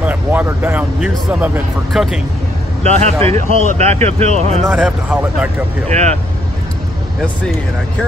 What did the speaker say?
That water down, use some of it for cooking. Not have to haul it back uphill, huh? And not have to haul it back uphill. Yeah. Let's see, and I carry.